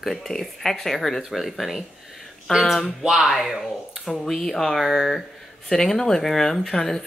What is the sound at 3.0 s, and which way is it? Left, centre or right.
Speech, centre.